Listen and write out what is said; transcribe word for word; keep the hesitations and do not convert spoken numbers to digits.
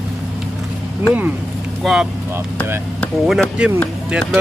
นุ่มกรอบ กรอบใช่ไหม โอ้โหน้ำจิ้มเด็ดเลย